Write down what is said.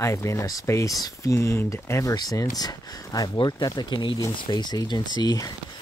I've been a space fiend ever since. I've worked at the Canadian Space Agency.